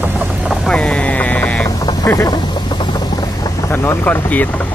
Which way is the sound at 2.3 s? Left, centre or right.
Left.